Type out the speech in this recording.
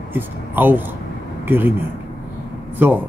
ist auch geringer. So,